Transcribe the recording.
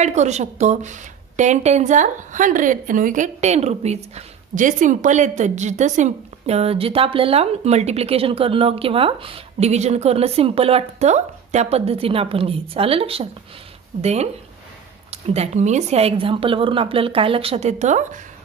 करू शकतो. 10 tens are 100 and we get ₹10. J simple येतं, जिथं आपल्याला मल्टिप्लिकेशन करणं किंवा डिव्हिजन करणं सिम्पल वाटतं, त्या पद्धतीनं आपण घ्यायचं. आलं लक्षात? Then that means ह्या एक्झाम्पलवरून आपल्याला काय लक्षात येतं?